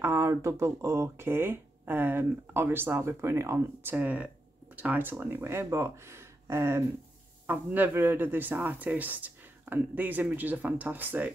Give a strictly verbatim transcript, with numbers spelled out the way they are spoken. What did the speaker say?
R O O K. Um, obviously I'll be putting it on to title anyway, but um, I've never heard of this artist, and these images are fantastic.